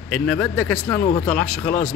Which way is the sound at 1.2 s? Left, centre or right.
Centre.